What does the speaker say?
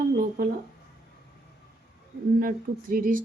లోపల ఉన్నట్టు 3D.